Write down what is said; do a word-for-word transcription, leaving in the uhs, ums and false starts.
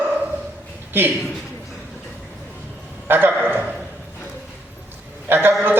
কি? একাগ্রতা। একাগ্রতা।